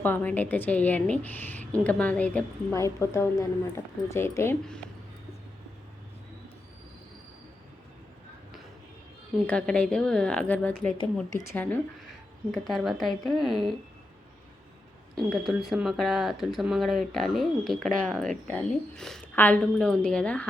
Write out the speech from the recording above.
Comment అయితే చేయండి. ఇంకా మాదైతే అయిపోతూ ఉందన్నమాట పూజ అయితే. ఇంకా అక్కడైతే అగరబత్తులు అయితే ముట్టించాను. ఇంకా తర్వాత అయితే ఇంకా తులసమ్మ అక్కడ పెట్టాలి, ఇంక ఇక్కడ పెట్టాలి. హాల్ రూమ్లో ఉంది కదా.